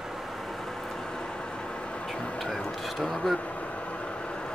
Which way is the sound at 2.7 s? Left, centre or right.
Centre.